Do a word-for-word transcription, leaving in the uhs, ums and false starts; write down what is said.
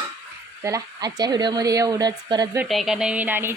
चला, आजच्या व्हिडिओमध्ये एवढंच. परत भेटूया एका नवीन आणि.